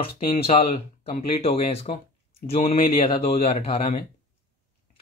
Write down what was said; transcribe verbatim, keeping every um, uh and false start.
तीन साल कंप्लीट हो गए इसको, जून में ही लिया था दो हज़ार अठारह में।